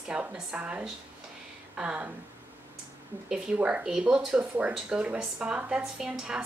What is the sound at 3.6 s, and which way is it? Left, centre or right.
A woman's voice, centre.